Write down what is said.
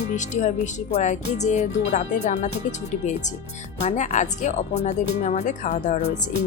বৃষ্টি হয়, বৃষ্টির পর আর কি যে রাতের রান্না থেকে ছুটি পেয়েছি, মানে আজকে অপর্ণাদের রুমে আমাদের খাওয়া দাওয়া রয়েছে।